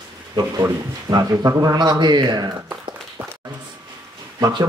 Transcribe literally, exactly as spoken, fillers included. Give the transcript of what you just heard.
ប្រូកូលីបាទសូមស្វាគមន៍ខាងទាំងអស់គ្នា។ បាទខ្ញុំ។